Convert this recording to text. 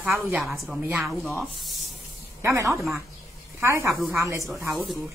ထားလို့ရလားဆိုတော့မရဘူးနော်။ရမယ်နော်ဒီမှာထားတဲ့အခါဘယ်လိုထားမလဲဆိုတော့ဒါကိုသူတို့